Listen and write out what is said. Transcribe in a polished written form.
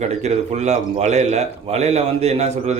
கிடைக்கிறது ஃபுல்லாக வலையில் வந்து என்ன சொல்கிறது.